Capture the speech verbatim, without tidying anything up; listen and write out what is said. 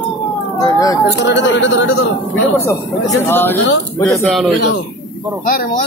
এটা ধরো, এটা ধরো, এটা ধরো, ভিডিও করছো? হ্যাঁ, রে।